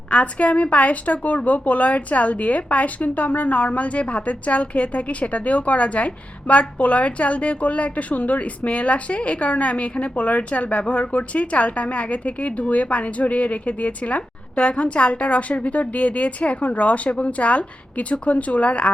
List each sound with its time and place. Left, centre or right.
0.1 s a woman's voice: left